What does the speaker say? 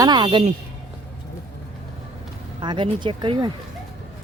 ના, આગળની ચેક કર્યું હોય.